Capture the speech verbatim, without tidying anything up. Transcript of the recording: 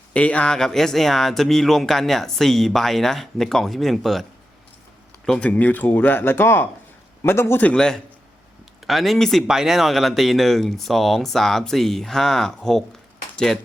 AR กับ SAR จะมีรวมกันเนี่ยสี่ใบนะ ในกล่องที่พี่หนึ่งเปิด รวมถึงมิวทูด้วย แล้วก็ไม่ต้องพูดถึงเลย อันนี้มี สิบ ใบแน่นอนการันตี หนึ่ง สอง สาม สี่ ห้า หก เจ็ด